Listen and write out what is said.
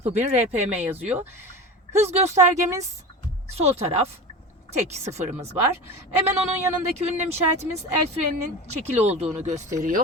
1000 RPM yazıyor. Hız göstergemiz sol taraf. Tek sıfırımız var. Hemen onun yanındaki ünlem işaretimiz el freninin çekili olduğunu gösteriyor.